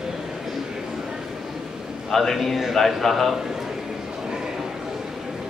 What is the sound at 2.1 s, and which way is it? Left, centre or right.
A man's voice, centre.